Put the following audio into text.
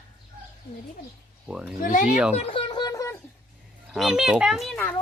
พวกนี้วิธีเอา ขึ้น ขึ้น ขึ้น ขึ้น ห้ามตก มีด แป๊บ มีดหน้าร